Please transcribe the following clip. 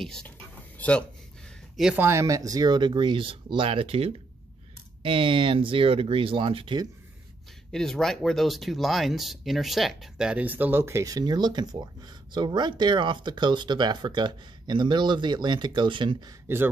East. So if I am at 0 degrees latitude and 0 degrees longitude, it is right where those two lines intersect. That is the location you're looking for. So right there off the coast of Africa, in the middle of the Atlantic Ocean, is a